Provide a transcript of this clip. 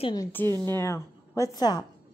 Gonna do now? What's up?